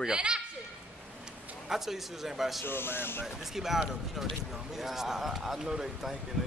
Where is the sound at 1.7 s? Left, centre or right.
Centre.